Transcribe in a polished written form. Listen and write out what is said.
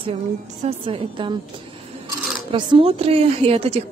Монетизация — это просмотры, и от этих